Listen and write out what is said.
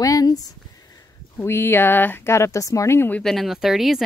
Winds. We got up this morning and we've been in the 30s.